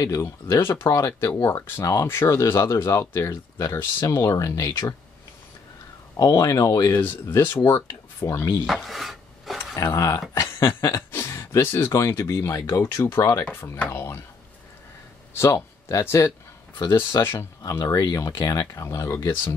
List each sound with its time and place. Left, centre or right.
0.0 s speech: left
0.6 s speech: left
0.8 s speech: left
2.0 s speech: left
6.1 s speech: left
7.0 s speech: left
8.3 s speech: left
8.6 s filing: centre
9.8 s speech: left
13.7 s speech: left
15.9 s speech: left
17.6 s speech: left